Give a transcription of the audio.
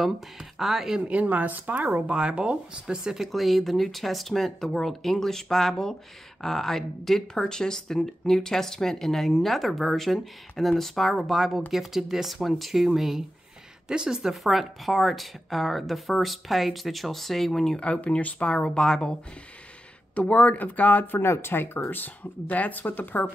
I am in my Spiral Bible, specifically the New Testament, the World English Bible. I did purchase the New Testament in another version, and then the Spiral Bible gifted this one to me. This is the front part, the first page that you'll see when you open your Spiral Bible. The Word of God for Note Takers. That's what the purpose.